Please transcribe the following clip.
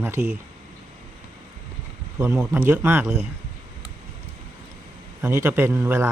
นาที ส่วนโหมดมันเยอะมากเลย อันนี้จะเป็นเวลา